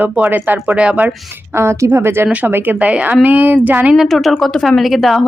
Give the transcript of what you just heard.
পরে তারপরে আবার কিভাবে যেন সবাইকে দেয়। আমি জানি না টোটাল কত ফ্যামিলিকে দেওয়া।